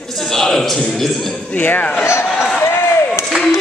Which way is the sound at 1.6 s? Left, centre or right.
Left.